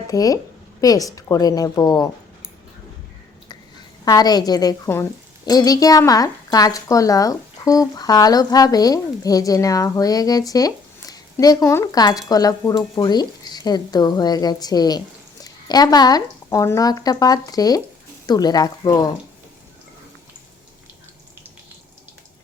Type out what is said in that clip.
Paste করে নেব। আর এই যে দেখুন, এদিকে আমার কাঁচকলাও খুব ভালোভাবে ভেজে নেওয়া হয়ে গেছে। দেখুন, কাঁচকলা পুরোপুরি সেদ্ধ হয়ে গেছে। এবার অন্য একটা পাত্রে তুলে রাখবো।